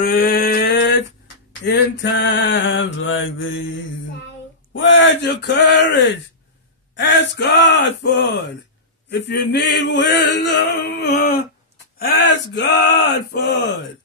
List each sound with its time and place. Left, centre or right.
0.0 s speech: left
4.7 s speech: left
12.7 s speech: left